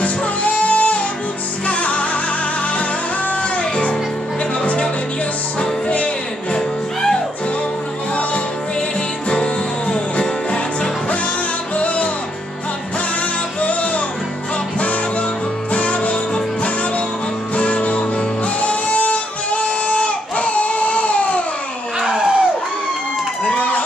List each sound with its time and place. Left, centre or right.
0.0 s music: left
5.6 s music: left
6.5 s music: centre
9.9 s music: left
11.7 s music: left
13.6 s music: left
17.6 s music: left
22.0 s a sound: right